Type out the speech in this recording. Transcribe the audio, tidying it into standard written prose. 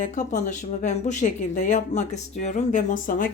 Kapanışımı ben bu şekilde yapmak istiyorum ve masama